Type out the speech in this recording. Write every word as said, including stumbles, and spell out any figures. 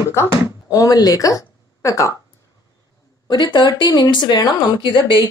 കൊടുക്കാം. ഓവനിലേക്ക് വെക്കാം. ഒരു തേർട്ടി മിനിറ്റ്സ് വേണം നമുക്കിത് ബേക്ക്.